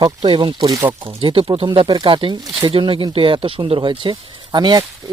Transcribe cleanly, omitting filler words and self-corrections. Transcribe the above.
শক্ত এবং পরিপক্ক। যেহেতু প্রথম ধাপের কাটিং সেজন্য কিন্তু এত সুন্দর হয়েছে। আমি এক